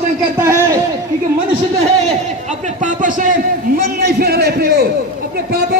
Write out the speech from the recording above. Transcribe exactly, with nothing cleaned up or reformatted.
कहता है क्योंकि मनुष्य जो है अपने पापों से मन नहीं फिर रहे प्रियो, अपने पापों।